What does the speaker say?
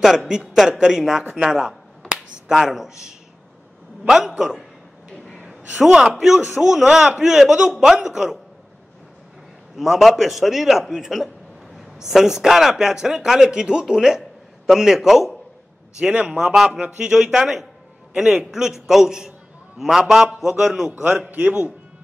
બિત્તર કરી નાખનારા કારણો બંધ કરો. શું આપ્યું, શું ન આપ્યું એ બધું બંધ કરો. મા બાપે શરીર આપ્યું છે ને, સંસ્કાર આપ્યા છે ને, કાલે કીધું તું ને, તમને કહું, જેને મા બાપ નથી જોઈતા ને એને એટલું જ કહું છું, મા બાપ વગરનું ઘર કેવું?